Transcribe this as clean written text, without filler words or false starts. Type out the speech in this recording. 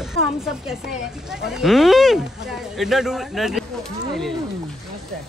हम सब कैसे हैं? इतना दूर।